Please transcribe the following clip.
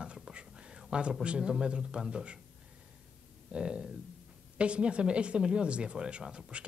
Άνθρωπος. Ο άνθρωπος είναι το μέτρο του παντός. Έχει θεμελιώδεις διαφορές ο άνθρωπος.